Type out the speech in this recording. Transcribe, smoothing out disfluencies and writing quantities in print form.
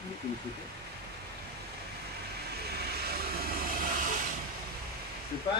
Vous connaissez pas? C'est pas